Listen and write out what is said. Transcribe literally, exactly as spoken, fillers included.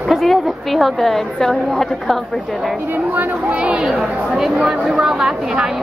Because he doesn't feel good, so he had to come for dinner. He didn't want to wait. He didn't want, we were all laughing at how you